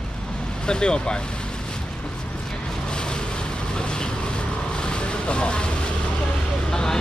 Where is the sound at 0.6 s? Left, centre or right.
Left.